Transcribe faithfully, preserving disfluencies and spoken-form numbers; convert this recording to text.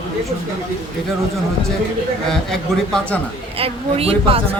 খুবই সুন্দর। এটার ওজন হচ্ছে আহ, এক ভরি পাঁচ আনা। এক ভরি পাঁচ। আনা।